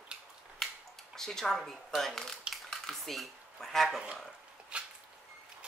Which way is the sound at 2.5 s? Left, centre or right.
Centre.